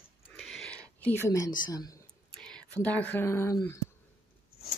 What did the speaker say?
Lieve mensen, vandaag.